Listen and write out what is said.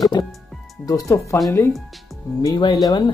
दोस्तों finally MIUI 11।